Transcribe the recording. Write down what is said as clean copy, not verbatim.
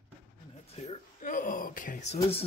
That's here. Okay, so this